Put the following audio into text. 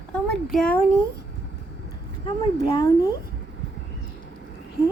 আমার ব্রাউনি, আমার ব্রাউনি। হ্যাঁ।